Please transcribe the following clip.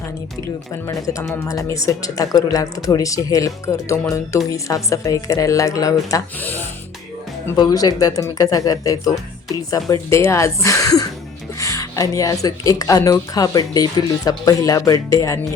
आणि पिलू पण म्हणत होता, मम्माला मी स्वच्छता करू लागतो, थोडीशी हेल्प करतो, म्हणून तोही साफसफाई करायला लागला होता. बघू शकता तुम्ही कसा करताय तो. पिलूचा बड्डे आज आणि असं एक अनोखा बड्डे, पिल्लूचा पहिला बड्डे आणि.